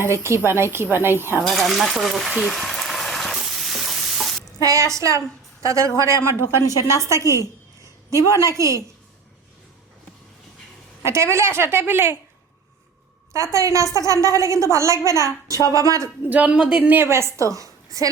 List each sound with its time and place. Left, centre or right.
0.0 s a woman's voice: right
1.5 s speech: centre
2.4 s a sound: centre
3.3 s stir: centre
4.6 s a woman's voice: right
6.6 s a woman's voice: left
7.0 s a woman's voice: right
11.0 s a woman's voice: right
13.3 s a woman's voice: right
16.3 s speech: right
17.1 s a woman's voice: right